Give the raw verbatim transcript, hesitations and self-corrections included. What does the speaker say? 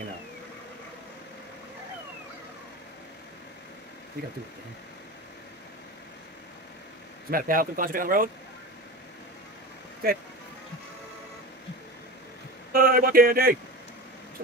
Now. You gotta do it again. What's the matter, pal? Couldn't concentrate on the road? Okay. I want candy!